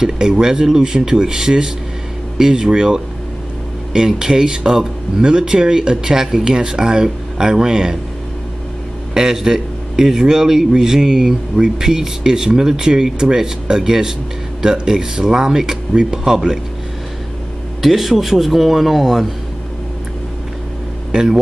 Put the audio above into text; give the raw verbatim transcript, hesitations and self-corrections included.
A resolution to assist Israel in case of military attack against Iran, as the Israeli regime repeats its military threats against the Islamic Republic. This was what's going on in.